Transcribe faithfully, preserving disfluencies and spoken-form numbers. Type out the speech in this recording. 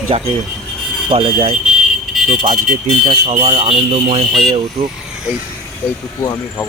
যাকে বলা যায়। তো আজকের দিনটা সবার আনন্দময় হয়ে উঠুক, এই এইটুকু আমি ভগবান।